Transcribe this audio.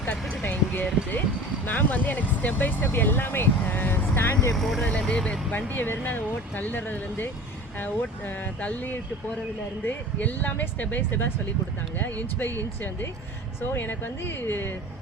கற்றுக்கிட்டேன் இங்கேருந்து. மேம் வந்து எனக்கு step by step எல்லாமே, ஸ்டாண்டு போடுறதுலேருந்து, வண்டியை வெறும் தள்ளுறதுலேருந்து, தள்ளிட்டு போகிறதுலேருந்து எல்லாமே ஸ்டெப் பை ஸ்டெப்பாக சொல்லி கொடுத்தாங்க, inch by inch வந்து. ஸோ எனக்கு வந்து.